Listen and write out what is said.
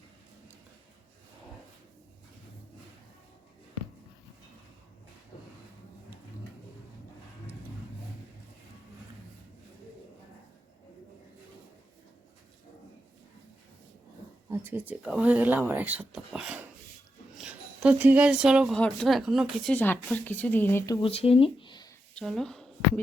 আজকে check up হয়ে গেলে আবার এক সপ্তাহ পর। তো ঠিক আছে চলো, ঘরটা এখনও কিছু ঝাটফাট কিছু দিইনি, একটু গুছিয়ে নিই চলো।